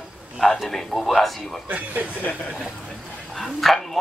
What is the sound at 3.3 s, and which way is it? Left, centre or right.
Dog, centre.